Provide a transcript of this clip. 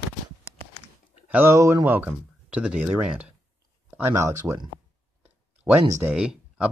Hello and welcome to the Daily Rant. I'm Alex Wootton. Wednesday of